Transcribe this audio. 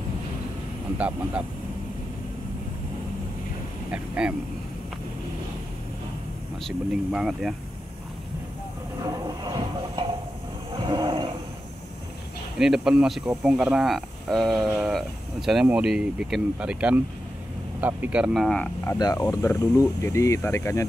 Mantap, mantap. FM masih bening banget ya. Ini depan masih kopong karena rencananya mau dibikin tarikan, tapi karena ada order dulu jadi tarikannya.